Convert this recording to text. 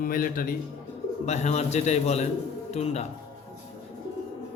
Military বা hammer যেটাই বলেন, টুন্ডা।